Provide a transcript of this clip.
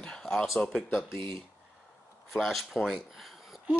I also picked up the Flashpoint.